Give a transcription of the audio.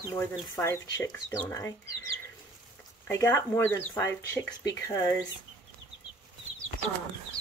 More than 5 chicks, don't I? I got more than 5 chicks because